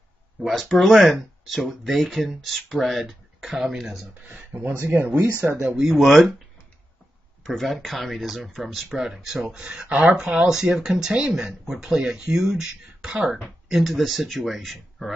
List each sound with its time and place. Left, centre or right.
0.4 s speech: centre
4.3 s speech: right
4.7 s speech: right
5.8 s speech: centre
7.4 s speech: centre
9.6 s speech: right
10.4 s speech: centre